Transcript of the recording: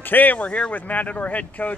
Okay, we're here with Matador head coach